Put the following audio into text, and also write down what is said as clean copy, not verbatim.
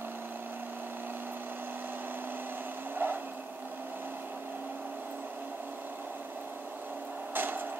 (no speech)